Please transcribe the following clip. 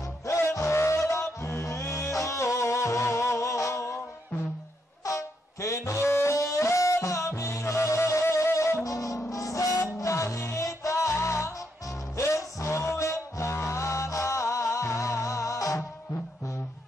Que no la miro, que no la miro sentadita en su ventana.